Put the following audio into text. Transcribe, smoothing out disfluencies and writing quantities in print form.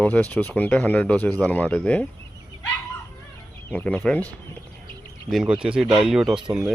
Doses చూసుకుంటే 100 doses అనమాట ఇది. ఓకేనా ఫ్రెండ్స్, దీనికి వచ్చేసి డైల్యూట్ వస్తుంది.